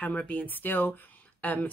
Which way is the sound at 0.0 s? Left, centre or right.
Left.